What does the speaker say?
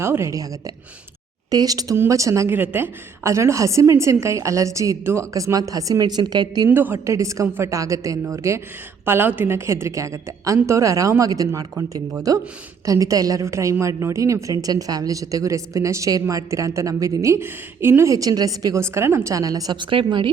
Ready ಆಗುತ್ತೆ. Taste ತುಂಬ ಚೆನ್ನಾಗಿರುತ್ತೆ. ಅದರಲ್ಲೂ ಹಸಿಮೆಣಸಿನ್ಕಾಯಿ ಅಲರ್ಜಿ ಇದ್ದು ಅಕಸ್ಮಾತ್ ಹಸಿಮೆಣಸಿನ್ಕಾಯಿ ತಿಂದು ಹೊಟ್ಟೆ ಡಿಸ್ಕಂಫರ್ಟ್ ಆಗುತ್ತೆ ಅನ್ನೋರಿಗೆ ಪಲಾವ್ ತಿನ್ನೋಕ್ಕೆ ಹೆದರಿಕೆ ಆಗುತ್ತೆ. ಅಂಥವ್ರು ಆರಾಮಾಗಿ ಇದನ್ನು ಮಾಡ್ಕೊಂಡು ತಿನ್ಬೋದು. ಖಂಡಿತ ಎಲ್ಲರೂ ಟ್ರೈ ಮಾಡಿ ನೋಡಿ. ನಿಮ್ಮ friends and family ಜೊತೆಗೂ ರೆಸಿಪಿನ ಶೇರ್ ಮಾಡ್ತೀರಾ ಅಂತ ನಂಬಿದ್ದೀನಿ. ಇನ್ನೂ ಹೆಚ್ಚಿನ ರೆಸಿಪಿಗೋಸ್ಕರ ನಮ್ಮ ಚಾನಲ್ನ ಸಬ್ಸ್ಕ್ರೈಬ್ ಮಾಡಿ.